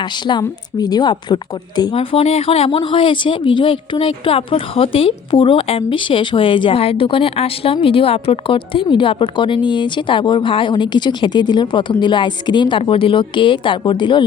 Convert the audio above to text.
আসলাম video upload করতে। আমার ফোনে এখন এমন হয়েছে, ভিডিও একটু না একটু আপলোড হতেই পুরো এমবি শেষ হয়ে যায়। ভাইয়ের দোকানে আসলাম ভিডিও আপলোড করতে, ভিডিও আপলোড করে নিয়েছি। তারপর ভাই অনেক কিছু খেতে দিল। প্রথম দিল আইসক্রিম, তারপর দিল কেক, তারপর দিল।